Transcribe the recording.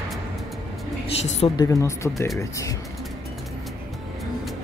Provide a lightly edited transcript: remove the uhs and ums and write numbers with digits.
699.